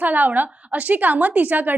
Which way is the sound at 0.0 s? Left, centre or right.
Right.